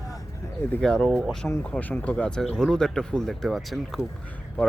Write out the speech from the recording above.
এদিকে আরও অসংখ্য অসংখ্য গাছ, হলুদ একটা ফুল দেখতে পাচ্ছেন, খুব।